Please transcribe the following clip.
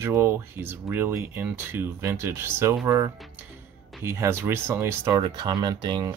He's really into vintage silver. He has recently started commenting